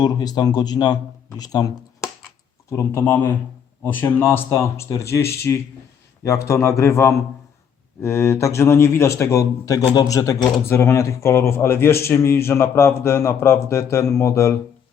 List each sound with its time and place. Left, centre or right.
0.0 s speech: left
2.6 s speech: left
3.0 s a man's voice: left
10.7 s a man's voice: left